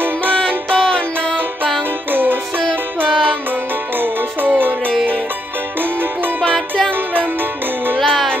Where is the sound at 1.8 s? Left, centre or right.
Right.